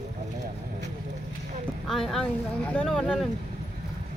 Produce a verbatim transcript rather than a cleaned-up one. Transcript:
ఆ- ఆ ఇంట్లోనే ఉన్నానండి.